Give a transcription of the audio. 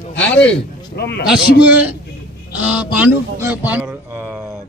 आरो गासिबो बानलु।